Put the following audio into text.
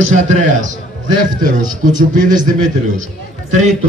Ανδρέας. Δεύτερος Κουτσουμπίδης Δημήτριος. Τρίτος.